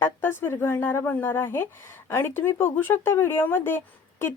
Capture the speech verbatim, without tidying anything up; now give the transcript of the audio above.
टाकताच विरघळणारा बनणार आहे. आणि तुम्ही बघू शकता व्हिडिओमध्ये.